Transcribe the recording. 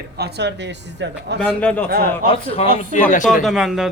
Açar deyir sizdədir. Məndədir açar. Aç, xanım Kartlar da məndədir.